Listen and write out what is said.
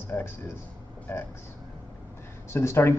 X is x. So the starting